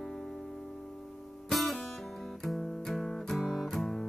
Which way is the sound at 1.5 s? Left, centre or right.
Centre.